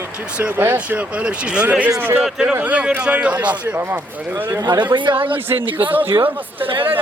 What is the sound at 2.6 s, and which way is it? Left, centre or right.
Speech, right.